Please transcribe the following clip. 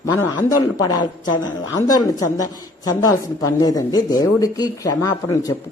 మనం ఆందోళన చెందాల్సిన పని లేదండి. దేవుడికి క్షమాపణలు.